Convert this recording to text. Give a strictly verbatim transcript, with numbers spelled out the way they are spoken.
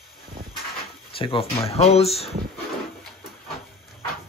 Take off my hose.